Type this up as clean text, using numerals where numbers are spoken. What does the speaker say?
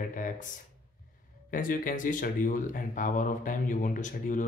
X. Friends, you can see schedule and power of time. You want to schedule.